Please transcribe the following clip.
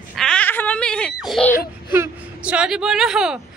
આ mummy, sorry બોલો.